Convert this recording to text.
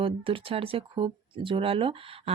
রোদ্দুর ছাড়ছে খুব জোরালো।